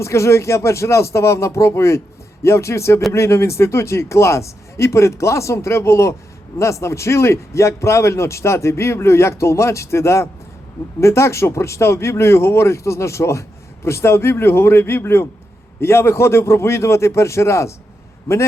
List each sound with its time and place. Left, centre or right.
0.0 s a man's voice: left